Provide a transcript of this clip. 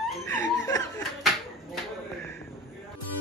(no speech)